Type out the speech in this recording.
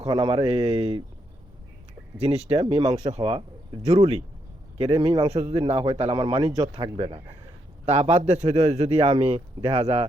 আমার এই জিনিসটা মীমাংসা হওয়া জরুরি। কেড়ে মীমাংসা যদি না হয় তাহলে আমার বাণিজ্য থাকবে না। তা বাদ দিয়ে যদি আমি দেখা যায়।